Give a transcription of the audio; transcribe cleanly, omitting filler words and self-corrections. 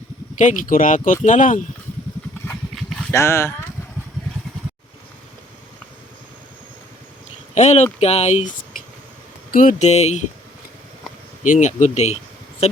Kay gikurakot na lang. Da. Hello guys. Good day. Yun nga, good day.